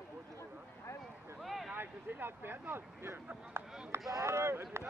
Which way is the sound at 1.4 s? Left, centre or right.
Centre.